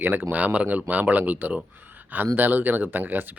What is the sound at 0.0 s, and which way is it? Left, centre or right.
Speech, right.